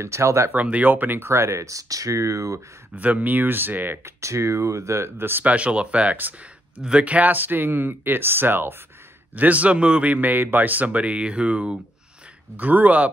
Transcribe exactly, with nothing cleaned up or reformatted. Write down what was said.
Can tell that from the opening credits to the music to the, the special effects, the casting itself. This is a movie made by somebody who grew up.